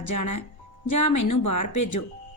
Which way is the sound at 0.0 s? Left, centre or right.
Left.